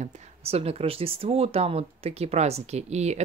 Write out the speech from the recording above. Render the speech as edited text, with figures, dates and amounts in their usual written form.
Особенно к Рождеству, там вот такие праздники. И